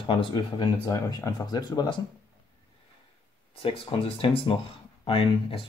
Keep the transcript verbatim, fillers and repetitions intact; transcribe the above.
Neutrales Öl verwendet, sei euch einfach selbst überlassen. Zwecks Konsistenz noch ein Esslöffel.